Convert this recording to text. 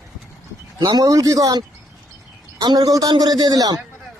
না মহিবুল কি কন? আপনার গোল টান করে দিয়ে দিলাম।